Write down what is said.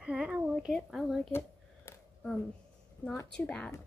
Okay, I like it. I like it. Not too bad.